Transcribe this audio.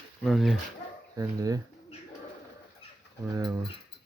No nie, tędy. Lewo.